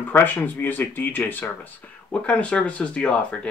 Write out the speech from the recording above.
Impressionz Music DJ Service. What kind of services do you offer,